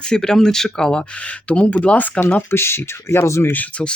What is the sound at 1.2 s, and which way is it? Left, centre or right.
Speech, left.